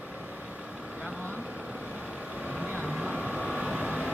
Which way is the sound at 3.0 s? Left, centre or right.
Centre.